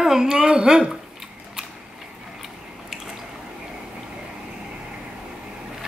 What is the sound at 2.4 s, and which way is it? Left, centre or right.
Biting, centre.